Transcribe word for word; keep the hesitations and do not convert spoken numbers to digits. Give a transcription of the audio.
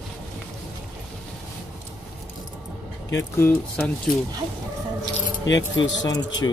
Hyaku sanju. Hyaku sanju.